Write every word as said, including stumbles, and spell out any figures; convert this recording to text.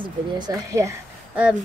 The video, so yeah. Um.